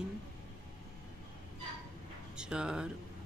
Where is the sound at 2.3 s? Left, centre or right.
Centre.